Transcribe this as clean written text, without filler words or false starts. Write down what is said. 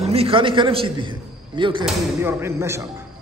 الميكانيك أنا مشيت بها 130 140 ما شاء الله.